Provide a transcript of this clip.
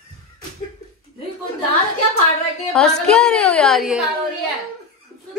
नहीं, कोई दांत क्या फाड़ रहा है? हंस क्या रहे हो यार ये? हो रही है।